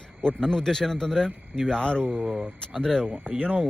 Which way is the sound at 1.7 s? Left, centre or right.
Left.